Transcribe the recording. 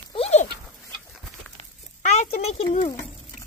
Eat it. I have to make it move.